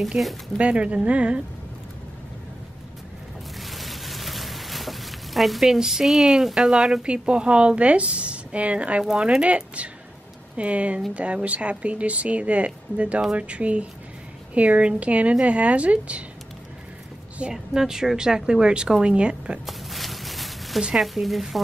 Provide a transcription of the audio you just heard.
Get better than that. I'd been seeing a lot of people haul this, and I wanted it, and I was happy to see that the Dollar Tree here in Canada has it. Yeah, not sure exactly where it's going yet, but was happy to find.